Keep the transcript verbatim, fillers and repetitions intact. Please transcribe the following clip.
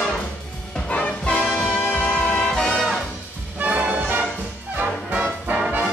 (no speech)